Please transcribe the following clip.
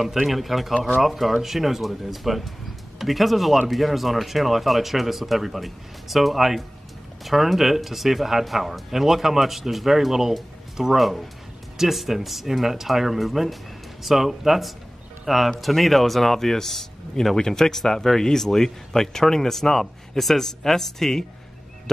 Something, and it kind of caught her off guard. She knows what it is, but because there's a lot of beginners on our channel, I thought I'd share this with everybody. So I turned it to see if it had power, and look how much there's very little throw distance in that tire movement. So that's, to me, that was an obvious, you know, we can fix that very easily by turning this knob. It says ST.